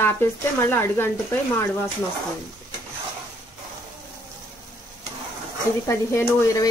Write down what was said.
ఆపేస్తే మళ్ళీ అడుగు అంటిపోయి మాడు వాసన వస్తుంది. ఇది 15-20.